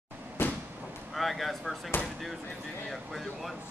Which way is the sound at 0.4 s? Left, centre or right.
Left.